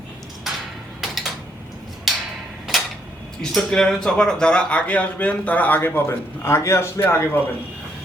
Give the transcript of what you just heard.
Stock clearance offer, যারা আগে আসবেন তারা আগে পাবেন, আগে আসলে আগে পাবেন।